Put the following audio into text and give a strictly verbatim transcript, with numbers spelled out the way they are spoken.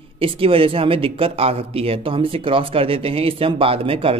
इसकी वजह से हमें दिक्कत आ सकती है, तो हम इसे क्रॉस कर देते हैं, इसे हम बाद में कर।